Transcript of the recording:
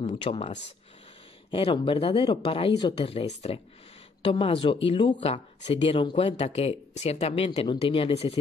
Mucho más. Era un verdadero paraíso terrestre. Tommaso y Luca se dieron cuenta que ciertamente no tenía necesidad.